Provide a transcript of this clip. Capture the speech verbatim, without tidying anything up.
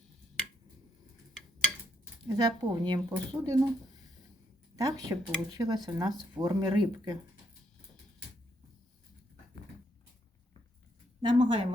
Заповнюємо посудину так, щоб вийшло у нас в формі рибки. Намагаємо.